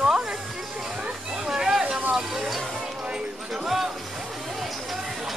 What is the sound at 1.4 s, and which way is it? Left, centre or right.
Speech, centre.